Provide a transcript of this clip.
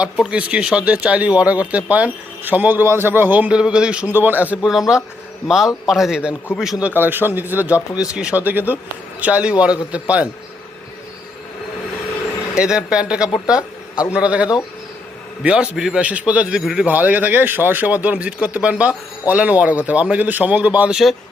ঝটপট স্ক্রিনশট দিয়ে চাইলেই অর্ডার করতে পারেন। সমগ্র বাংলাদেশে আমরা হোম ডেলিভারি করে থাকি। সুন্দরবন এসে আমরা মাল পাঠাই থাকি। দেন খুবই সুন্দর কালেকশন, নিতে চাইলে ঝটপট স্ক্রিনশট দিয়ে কিন্তু চাইলেই অর্ডার করতে পারেন। এই দেখেন প্যান্টের কাপড়টা আর ওনারা দেখা দাও। ভিউয়ার্স, ভিডিও প্রায় শেষ পর্যন্ত। যদি ভিডিওটি ভালো লেগে থাকে, সরাসরি আমার দোকান ভিজিট করতে পারেন বা অনলাইনে অর্ডার করতে পারেন। আমরা কিন্তু সমগ্র বাংলাদেশে।